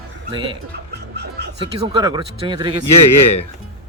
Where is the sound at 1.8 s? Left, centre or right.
Centre.